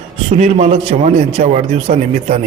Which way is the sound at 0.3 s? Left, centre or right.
Right.